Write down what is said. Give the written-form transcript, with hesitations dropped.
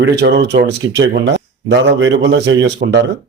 Video చివరి వరకు చూడండి, స్కిప్ చేయకుండా. దాదాపు 1000 రూపాయలు దాకా సేవ్ చేసుకుంటారు.